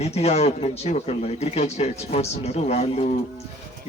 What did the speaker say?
నీతి ఆయోగ్ నుంచి ఒక agriculture experts ఉన్నారు. వాళ్ళు.